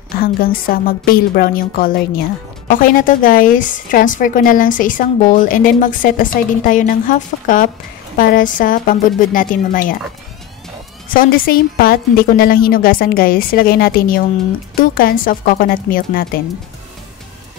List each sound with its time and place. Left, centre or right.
0.2 s a woman's voice: left
11.1 s a woman's voice: left